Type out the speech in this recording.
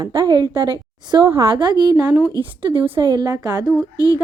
ಅಂತ ಹೇಳ್ತಾರೆ. ಸೊ ಹಾಗಾಗಿ ನಾನು ಇಷ್ಟು ದಿವಸ ಎಲ್ಲ ಕಾದು ಈಗ.